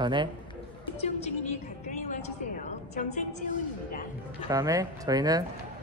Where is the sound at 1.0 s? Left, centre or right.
Left.